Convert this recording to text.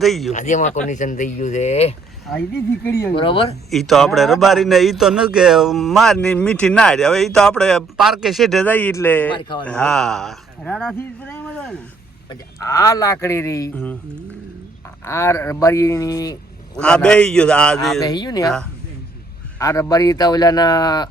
થઈ ગયું. આજે વાંકો નિશાન થઈ ગયું છે, બરોબર. ઈ તો આપણે રબારીને ઈ તો ન કે મારની મીઠી નાડ. હવે ઈ તો આપણે પાર્કે શેઠે જઈએ એટલે. માર ખાવાની. હા. પછી આ લાકડી રહી, આ રબારીની. આ બેહી ગયો આ. આ બેહી ગયું ને. હા. આ રબારી તો ઓલાના.